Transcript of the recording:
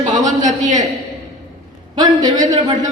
52 जाती आहे, पण देवेंद्र फडणवीस.